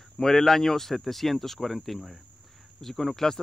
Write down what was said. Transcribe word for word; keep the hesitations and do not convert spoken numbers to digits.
Muere el año setecientos cuarenta y nueve. Los iconoclastas.